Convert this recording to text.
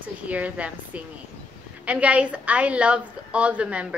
To hear them singing. And guys, I loved all the members.